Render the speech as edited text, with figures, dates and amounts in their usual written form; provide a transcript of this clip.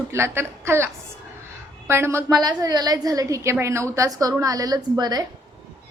सुटला तर खल्लास. पण मग मला असं रिअलाईज झालं, ठीक आहे भाई, 9 तास करून आलेलंच बरं आहे.